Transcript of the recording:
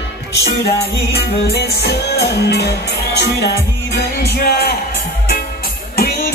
Should I even listen? Should I even try? Will